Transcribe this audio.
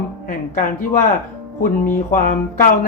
แห่งการที่ว่าคุณมีความก้าวหน้า